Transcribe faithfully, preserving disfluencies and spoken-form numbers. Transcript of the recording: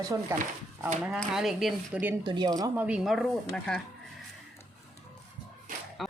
ชนกันเอานะคะ หาเลขเด่นตัวเด่นตัวเดียวเนาะมาวิ่งมารูดนะคะ